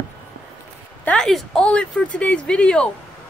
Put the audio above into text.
That is all it for today's video.